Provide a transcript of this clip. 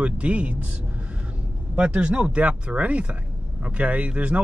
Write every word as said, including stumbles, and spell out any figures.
Good deeds, but there's no depth or anything. Okay, there's no